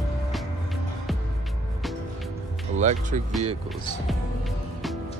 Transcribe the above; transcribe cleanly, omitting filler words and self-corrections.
Electric vehicles.